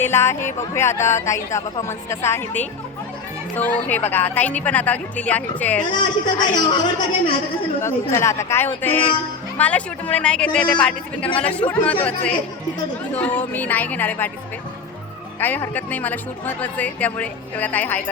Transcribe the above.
आहे. बघूया आता ताईंचा परफॉर्मन्स कसा आहे ते. सो हे बघा, ताईंनी पण आता घेतलेली आहे चेअर. चला शीतलताई, आवडता गेम आहे आता, कसं? बघू चला आता काय होतंय. मला शूटमुळे नाही घेता येते पार्टिसिपेट, कारण मला शूट महत्वाचं आहे. सो मी नाही घेणार आहे पार्टिसिपेट, काही हरकत नाही, मला शूट महत्वाचं आहे. त्यामुळे हे बघा, ताई हाय.